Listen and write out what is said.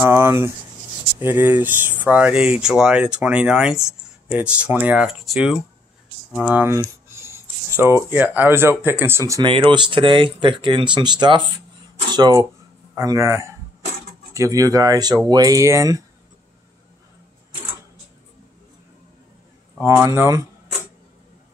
It is Friday, July the 29th. It's 20 after 2. So yeah, I was out picking some tomatoes today, picking some stuff. So I'm gonna give you guys a weigh-in on them.